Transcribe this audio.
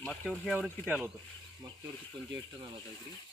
मागच्या वर्षी ॲव्हरेज किती आलं होतं? मागच्या वर्षी 45 टन आला होता एकरी.